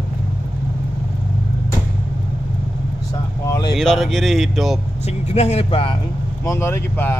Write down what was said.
Sak pole. Mirror kiri hidup. Sing genah ngene, Bang. Montore iki, Bang.